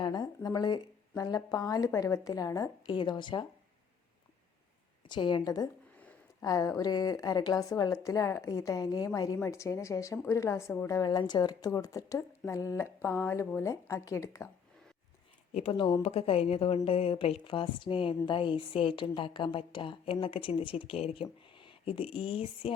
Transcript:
നമ്മൾ നല്ല പാല് പരുവത്തിലാണ് ഈ ദോശ ചെയ്യേണ്ടത്. ഒരു അര ഗ്ലാസ് വെള്ളത്തിൽ ഈ തേങ്ങയും അരിയും അടിച്ചതിന് ശേഷം ഒരു ഗ്ലാസ് കൂടെ വെള്ളം ചേർത്ത് കൊടുത്തിട്ട് നല്ല പാല് പോലെ ആക്കിയെടുക്കാം. ഇപ്പോൾ നോമ്പൊക്കെ കഴിഞ്ഞതുകൊണ്ട് ബ്രേക്ക്ഫാസ്റ്റിന് എന്താ ഈസി ആയിട്ട് ഉണ്ടാക്കാൻ പറ്റുക എന്നൊക്കെ ചിന്തിച്ചിരിക്കുകയായിരിക്കും. ഇത് ഈസി.